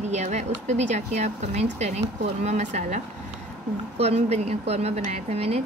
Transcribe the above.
दिया हुआ है, उस पर भी जाके आप कमेंट्स करें। कौरमा मसाला, कौरमा बनाया था मैंने।